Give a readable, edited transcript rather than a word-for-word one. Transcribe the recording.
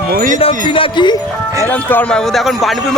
মহিলা পিনাকি এরকম তোর মা এখন বার্নপুর।